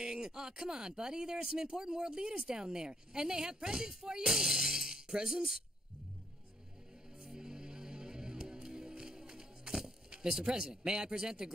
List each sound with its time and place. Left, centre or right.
0.0 s speech: right
7.2 s music: right
10.4 s speech: right